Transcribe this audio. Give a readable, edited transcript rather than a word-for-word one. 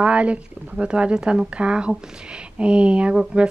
O papel toalha tá no carro, água com gás.